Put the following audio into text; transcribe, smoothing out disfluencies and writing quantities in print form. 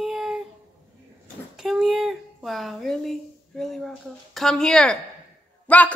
Here. Come here. Wow, really? Really, Rocco? Come here. Rocco.